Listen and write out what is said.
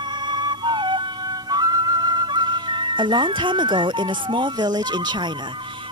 A long time ago, in a small village in China,